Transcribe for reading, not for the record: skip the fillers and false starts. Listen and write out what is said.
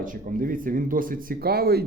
Дивіться, він досить цікавий.